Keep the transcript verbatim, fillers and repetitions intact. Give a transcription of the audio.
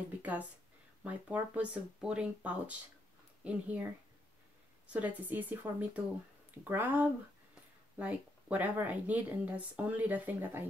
Because my purpose of putting pouch in here so that it's easy for me to grab like whatever I need, and that's only the thing that I